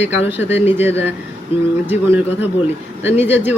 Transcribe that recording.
কারোর সাথে নিজের জীবনের কথা বলি। তা নিজের জীবন।